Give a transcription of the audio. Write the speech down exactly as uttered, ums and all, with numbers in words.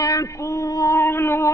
يكون.